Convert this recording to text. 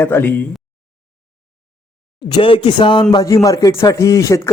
आली. जय किसान भाजी मार्केटसाठी शेतकरी.